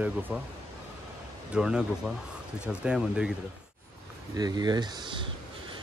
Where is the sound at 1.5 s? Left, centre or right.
Centre.